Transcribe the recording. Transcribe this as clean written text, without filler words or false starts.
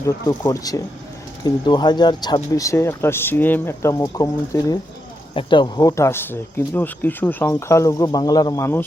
রাজত্ব করছে। কিন্তু 2026-এ একটা সিএম, একটা মুখ্যমন্ত্রী, একটা ভোট আসছে, কিন্তু কিছু সংখ্যালঘু বাংলার মানুষ।